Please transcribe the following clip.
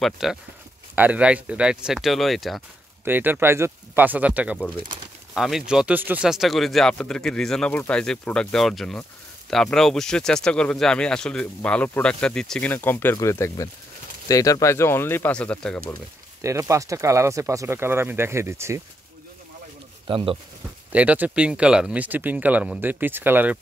পার্টটা, আর রাইট সাইডটা হলো এটা। তো এটার প্রাইসও 5000 টাকা পড়বে। আমি যথেষ্ট চেষ্টা করি যে আপনাদেরকে রিজনেবল প্রাইসে প্রোডাক্ট দেওয়ার জন্য। তো আপনারা অবশ্যই চেষ্টা করবেন যে আমি আসলে ভালো প্রোডাক্টটা দিচ্ছি কিনা কম্পেয়ার করে দেখবেন। তো এটার প্রাইসও অনলি 5000 টাকা পড়বে। তো এটার 5টা কালার আছে, 5টা কালার আমি দেখাই দিচ্ছি। টান দাও। তো এটা হচ্ছে পিঙ্ক কালার, মিষ্টি পিঙ্ক কালার মধ্যে পিচ কালারের।